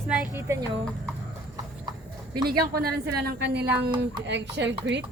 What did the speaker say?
Makikita nyo, binigyan ko na rin sila ng kanilang eggshell grit.